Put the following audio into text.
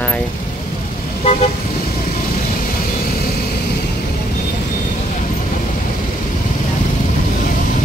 2.